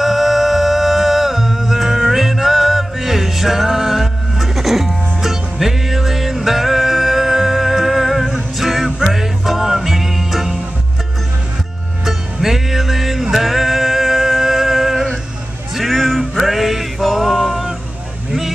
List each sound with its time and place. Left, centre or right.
0.0 s music: centre
12.0 s music: centre
15.8 s music: centre